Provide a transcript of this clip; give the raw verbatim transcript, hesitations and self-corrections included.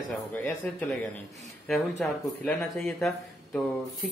ऐसा होगा, ऐसे चलेगा नहीं। राहुल चाहर को खिलाना चाहिए था तो ठीक।